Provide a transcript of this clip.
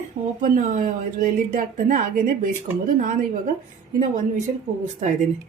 Open lid ಹಾಕ್ತಾನೆ ಹಾಗೇ ಬೇಯಿಸ್ಕೊಬೋದು. ನಾನು ಇವಾಗ ಇನ್ನೂ ಒಂದು ವಿಷಲ್ ಕೂಗಿಸ್ತಾ ಇದ್ದೀನಿ.